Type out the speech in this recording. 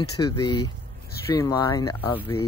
To the streamline of the